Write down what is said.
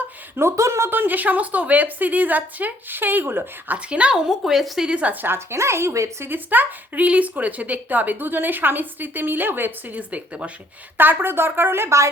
নতুন নতুন যে সমস্ত ওয়েব সিরিজ আছে সেইগুলো, আজকে না অমুক ওয়েব সিরিজ আছে, আজকে না এই ওয়েব সিরিজটা রিলিজ করেছে, দেখতে হবে। দুজনে স্বামী স্ত্রীতে মিলে ওয়েব সিরিজ দেখতে বসে। তারপরে দরকার হলে বাইরে।